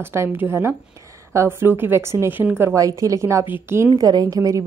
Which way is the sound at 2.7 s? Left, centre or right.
Right.